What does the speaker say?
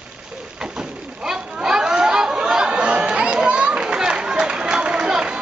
Up, up, up, up. There you go.